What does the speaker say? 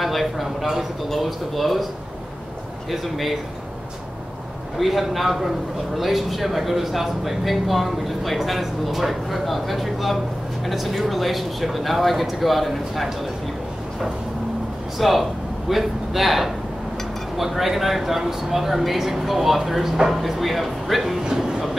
Life around when I was at the lowest of lows is amazing. We have now grown a relationship. I go to his house and play ping pong. We just play tennis at the La Jolla Country Club, and it's a new relationship that now I get to go out and impact other people. So, with that, what Greg and I have done with some other amazing co-authors is we have written a